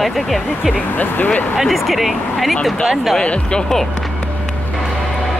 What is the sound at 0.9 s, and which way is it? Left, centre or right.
Speech, left.